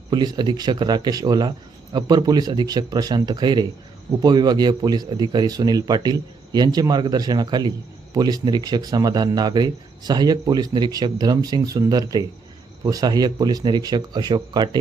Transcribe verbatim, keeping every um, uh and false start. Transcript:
Police अधीक्षक Rakesh Ola, upper police अधीक्षक प्रशांत खैरे, उपविभागीय पोलीस अधिकारी सुनील पाटील यांचे मार्गदर्शनाखाली पोलीस निरीक्षक समाधान नागरे, सहाय्यक पोलीस निरीक्षक धरमसिंग सुंदरटे व सहाय्यक पोलीस निरीक्षक अशोक काटे.